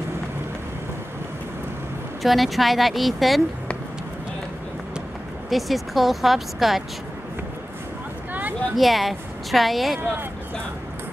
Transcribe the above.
Do you want to try that, Ethan? This is called hopscotch. Hopscotch? Yeah, try it.